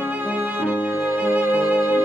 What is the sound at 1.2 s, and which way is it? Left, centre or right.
Music, right.